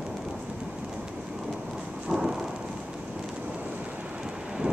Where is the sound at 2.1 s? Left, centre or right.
Centre.